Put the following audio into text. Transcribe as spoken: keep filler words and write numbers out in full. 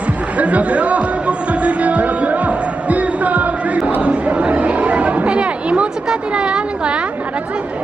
안녕하세요. 꼭 부탁드릴게요. 안녕하세요. 혜리야, 이모 축하드려요 하는 거야. 알았지?